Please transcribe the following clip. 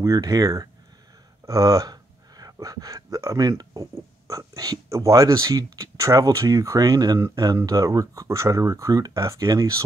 Weird hair. I mean, why does he travel to Ukraine and try to recruit Afghani